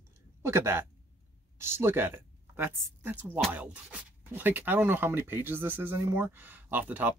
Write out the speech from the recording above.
Look at that. Just look at it. That's wild. Like, I don't know how many pages this is anymore off the top.